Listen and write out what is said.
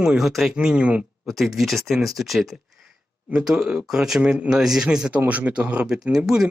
Його треба як мінімум отих дві частини сточити. Коротше, ми зійшлися на тому, що ми того робити не будемо.